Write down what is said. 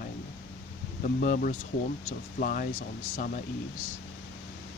The murmurous haunt of flies on summer eves.